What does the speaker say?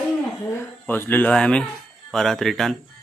पोहोचलेलो आहे आम्ही परत रिटर्न.